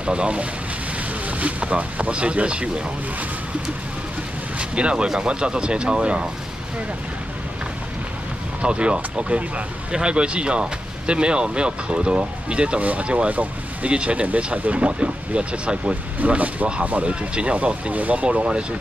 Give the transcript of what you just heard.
豆豆毛，来，我洗一下手的吼。今仔会共款炸做青草的啦吼。透抽哦，OK。这海龟子吼，这没有壳的哦。伊这当然，阿姐我来讲，你去全联买菜龟换掉，你共切菜龟，你共落一寡蛤蟆落去煮，真正有够甜的，我某拢按呢煮。